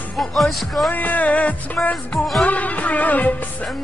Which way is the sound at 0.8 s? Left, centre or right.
Left.